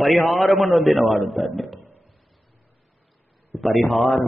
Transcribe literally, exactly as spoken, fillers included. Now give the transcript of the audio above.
పరిహారము నొందినవాడు ధన్యుడు. పరిహారం.